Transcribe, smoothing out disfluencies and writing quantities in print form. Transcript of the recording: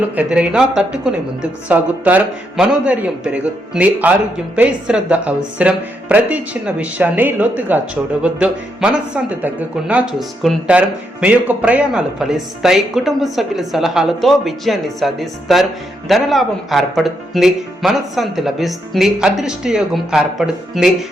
ఎదురైనా తట్టుకుని ముందుకు సాగుతారు. మనోధైర్యం పెరుగుతుంది. ఆరోగ్యంపై శ్రద్ధ అవసరం. ప్రతి చిన్న విషయాన్ని లోతుగా చూడవద్దు. మనశ్శాంతి తగ్గకుండా చూసుకుంటారు. మీ యొక్క ప్రయాణాలు ఫలిస్తాయి. కుటుంబ సభ్యుల సలహాలతో విజయాన్ని సాధిస్తారు. ధనలాభం ఏర్పడుతుంది. మనశ్శాంతి లభిస్తుంది. అదృష్టయోగం ఏర్పడుతుంది.